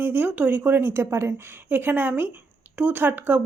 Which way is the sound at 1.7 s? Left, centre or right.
Right.